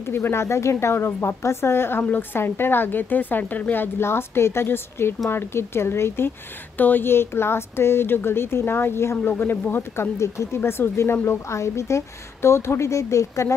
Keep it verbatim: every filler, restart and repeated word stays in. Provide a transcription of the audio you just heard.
तकरीबन आधा घंटा और वापस हम लोग सेंटर आ गए थे। सेंटर में आज लास्ट डे था जो स्ट्रीट मार्केट चल रही थी। तो ये एक लास्ट जो गली थी ना, ये हम लोगों ने बहुत कम देखी थी। बस उस दिन हम लोग आए भी थे तो थोड़ी देर देख कर ना।